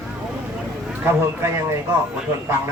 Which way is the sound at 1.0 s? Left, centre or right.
Right.